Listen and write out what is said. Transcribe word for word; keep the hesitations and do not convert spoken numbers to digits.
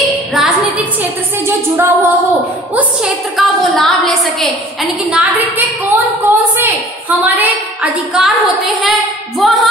राजनीतिक क्षेत्र से जो जुड़ा हुआ हो उस क्षेत्र का वो लाभ ले सके। यानी कि नागरिक के कौन कौन से हमारे अधिकार होते हैं वो।